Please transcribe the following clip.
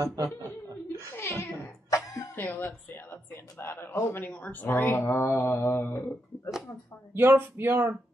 Okay, well that's the end of that. I don't have any more. Sorry. That's not funny. Your.